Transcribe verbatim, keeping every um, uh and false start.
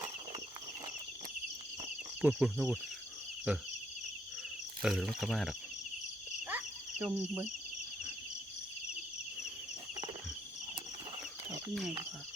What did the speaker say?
พูดพูดพูด เออ เออมันก็มาดอก จมเบิด เขาขึ้นไงค่ะ